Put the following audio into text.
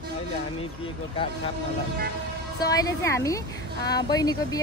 अहिले हामी बिहेको कार्ड छाप्न लाग्यौँ। सो अहिले चाहिँ हामी बहिनीको बिहे।